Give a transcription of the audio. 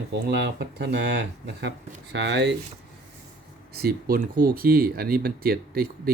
ของลาวพัฒนานะครับ ใช้ 10 บนคู่คี่ อันนี้มัน 7 ได้